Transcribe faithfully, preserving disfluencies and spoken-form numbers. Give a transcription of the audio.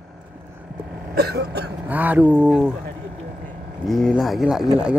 Aduh. Gila, gila, gila, gila.